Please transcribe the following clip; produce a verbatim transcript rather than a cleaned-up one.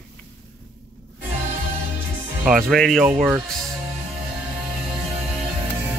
Car's radio works.